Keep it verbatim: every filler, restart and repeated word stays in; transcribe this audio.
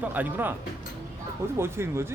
아니구나. 어디 뭐 어떻게 있는 거지?